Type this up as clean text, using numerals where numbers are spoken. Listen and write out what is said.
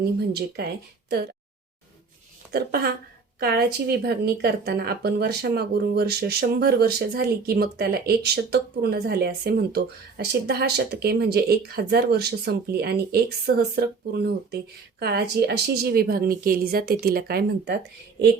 म्हणजे काय? तर पहा, काळाची विभागणी करताना आपण वर्षामागून वर्ष, 100 वर्ष झाली की मग त्याला एक शतक पूर्ण झाले असे म्हणतो. अशी 10 शतके म्हणजे 1000 वर्ष संपली आणि एक सहस्रक पूर्ण होते. काळाची अशी जी विभागणी केली जाते तिला काय म्हणतात? एक.